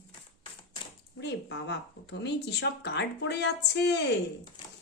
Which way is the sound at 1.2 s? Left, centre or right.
Left.